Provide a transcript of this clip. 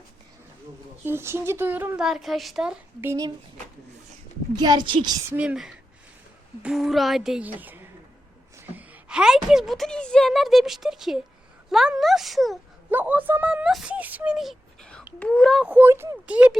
İkinci duyurum da arkadaşlar, benim gerçek ismim Buğra değil. Herkes, bütün izleyenler demiştir ki lan nasıl? La o zaman nasıl ismini Buğra koydun diye.